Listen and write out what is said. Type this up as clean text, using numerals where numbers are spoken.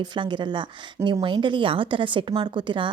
Life long ಇರಲ್ಲ. ನೀವು ಮೈಂಡಲ್ಲಿ ಯಾವ ಥರ ಸೆಟ್ ಮಾಡ್ಕೋತೀರಾ.